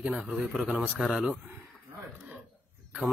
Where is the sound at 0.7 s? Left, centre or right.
Centre.